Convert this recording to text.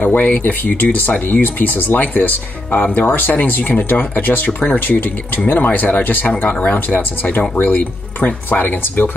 Away if you do decide to use pieces like this. There are settings you can adjust your printer to minimize that. I just haven't gotten around to that since I don't really print flat against the build plate.